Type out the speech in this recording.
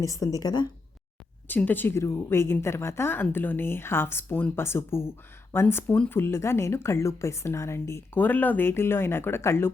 ఇస్తుంది కదా. చింత చిగురు వేగిన తర్వాత అందులోనే హాఫ్ స్పూన్ పసుపు, 1 స్పూన్ ఫుల్గా నేను కళ్ళుప్పు వేస్తున్నానండి. కూరల్లో వేటిల్లో అయినా కూడా కళ్ళుప్పు.